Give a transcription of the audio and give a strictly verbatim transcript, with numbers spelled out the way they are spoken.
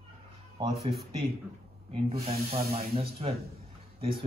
और fifty into ten power minus twelve, this.